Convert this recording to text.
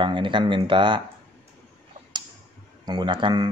Ini kan minta menggunakan